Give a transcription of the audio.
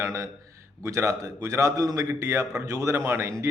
ഗുജറാത്ത്. ഗുജറാത്തിൽ നിന്ന് കിട്ടിയ പ്രചോദനമാണ്.